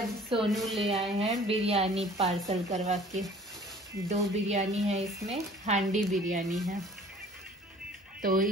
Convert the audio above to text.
सोनू ले आए हैं बिरयानी पार्सल करवा के। 2 बिरयानी है इसमें, हांडी बिरयानी है। तो।